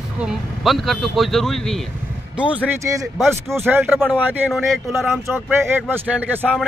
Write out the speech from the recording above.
को बंद कर दो, कोई जरूरी नहीं है। दूसरी चीज, बस क्यों शेल्टर बनवा दी इन्होंने, एक तुलाराम चौक पे, एक बस स्टैंड के सामने।